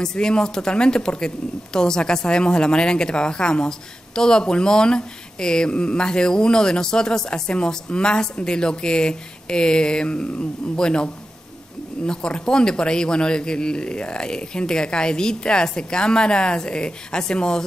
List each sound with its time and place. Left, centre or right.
0.0 s speech: centre